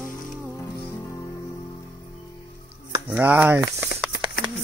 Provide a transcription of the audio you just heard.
Rice.